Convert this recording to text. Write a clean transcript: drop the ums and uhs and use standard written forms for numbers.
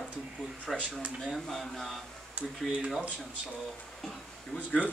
To put pressure on them, and we created options. So it was good.